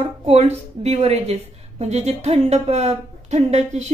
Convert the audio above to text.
Cold beverages म्हणजे जे थंड.